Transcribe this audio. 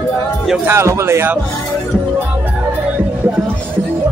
ยุ้งข้าวลพบุรีครับ